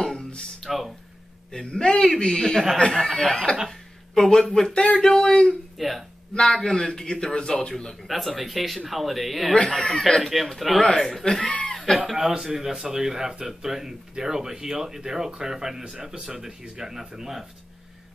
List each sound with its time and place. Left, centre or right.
0.6 s a sound: centre
1.7 s a man's voice: centre
3.1 s a man's voice: centre
3.6 s a sound: centre
4.6 s a man's voice: centre
5.8 s speech: centre
6.3 s a man's voice: centre
8.1 s a man's voice: centre
9.8 s a man's voice: centre
10.2 s a man's voice: centre
11.7 s chicken: centre
12.2 s speech: centre